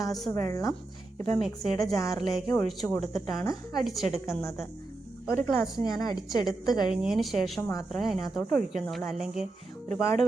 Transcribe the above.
Glass വെള്ളം ഇപ്പം മിക്സിയുടെ ജാറിലേക്ക് ഒഴിച്ചു കൊടുത്തിട്ടാണ് അടിച്ചെടുക്കുന്നത്. ഒരു ഗ്ലാസ് ഞാൻ അടിച്ചെടുത്ത് കഴിഞ്ഞതിന് ശേഷം മാത്രമേ അതിനകത്തോട്ട് ഒഴിക്കുന്നുള്ളൂ. അല്ലെങ്കിൽ ഒരുപാട്.